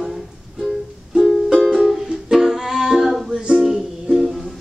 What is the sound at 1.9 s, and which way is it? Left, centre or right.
Music, centre.